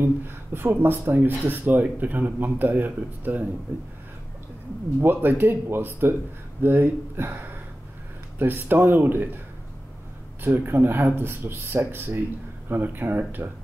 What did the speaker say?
The Ford Mustang is just like the kind of Mondeo of its day. What they did was that they styled it to kind of have this sort of sexy kind of character.